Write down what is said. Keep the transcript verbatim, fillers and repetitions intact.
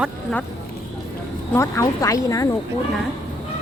Not not outside นะ no good นะ.